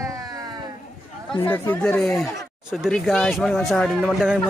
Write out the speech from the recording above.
Nindot gyud diri. So diri guys, mga sa hardin naman daghan.